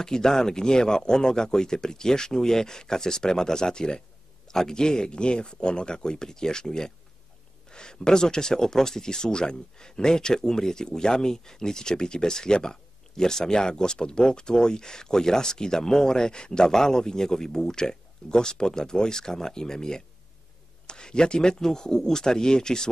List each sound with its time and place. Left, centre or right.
0.0 s speech: centre